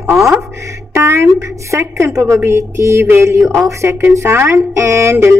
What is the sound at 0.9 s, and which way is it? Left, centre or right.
Speech, right.